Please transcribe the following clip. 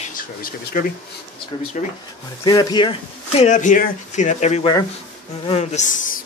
Scrubby, scrubby, scrubby, scrubby, scrubby. I'm gonna clean up here, clean up here, clean up everywhere. This.